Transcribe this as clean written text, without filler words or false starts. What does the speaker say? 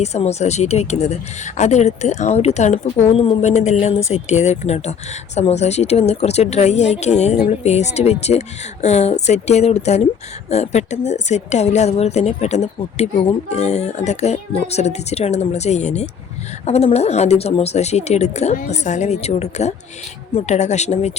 ഈ സമോസ ഷീറ്റ് വെക്കുന്നത്. അതെടുത്ത് ആ ഒരു തണുപ്പ് പോകുന്ന മുമ്പ് തന്നെ ഇതെല്ലാം ഒന്ന് സെറ്റ് ചെയ്ത് വെക്കണം കേട്ടോ. സമോസ ഷീറ്റ് വന്ന് കുറച്ച് ഡ്രൈ ആയി കഴിഞ്ഞാൽ നമ്മൾ പേസ്റ്റ് വെച്ച് സെറ്റ് ചെയ്ത് കൊടുത്താലും പെട്ടെന്ന് സെറ്റാവില്ല. അതുപോലെ തന്നെ പെട്ടെന്ന് പൊട്ടിപ്പോകും. അതൊക്കെ ശ്രദ്ധിച്ചിട്ട് വേണം നമ്മൾ ചെയ്യാൻ. അപ്പോൾ നമ്മൾ ആദ്യം സമോസ ഷീറ്റ് എടുക്കുക, മസാല വെച്ച് കൊടുക്കുക, മുട്ടയുടെ കഷ്ണം വെച്ച്.